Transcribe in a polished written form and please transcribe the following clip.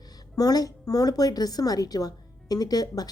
മോളെ, മോള് പോയി ഡ്രസ്സ് മാറിയിട്ട് വാ, എന്നിട്ട്.